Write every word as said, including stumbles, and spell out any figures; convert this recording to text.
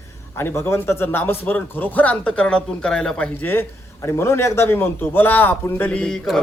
आणि भगवंताचं नामस्मरण खरोखर अंतकरणातून करायला पाहिजे. आणि म्हणून एकदा मी म्हणतो, बोला पुंडलिक.